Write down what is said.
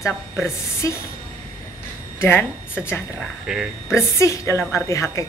Bersih dan sejahtera. Bersih dalam arti hakikat.